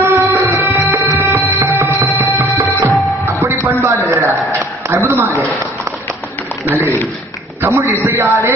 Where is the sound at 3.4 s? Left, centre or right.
Right.